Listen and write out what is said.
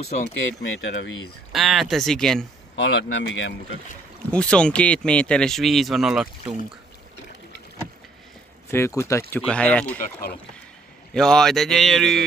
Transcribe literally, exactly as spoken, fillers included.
huszonkét méter a víz. Hát ez igen. Halat nem igen mutat. huszonkét méteres víz van alattunk. Fölkutatjuk a helyet. Nem mutat halat. Jaj, de gyönyörű!